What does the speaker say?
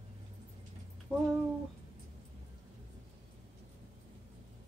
Whoa.